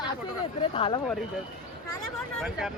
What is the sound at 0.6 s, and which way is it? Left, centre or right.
Speech, centre.